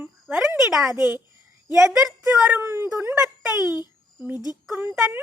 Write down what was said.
வருந்திடாதே. எதிர்த்து வரும் துன்பத்தை மிதிக்கும் தன்மை.